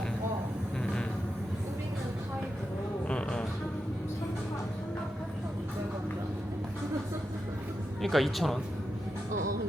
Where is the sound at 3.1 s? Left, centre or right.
Centre.